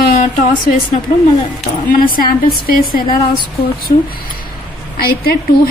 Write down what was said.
Toss వేసినప్పుడు మన sample space ఎలా రాసుకోవచ్చు అయితే 2.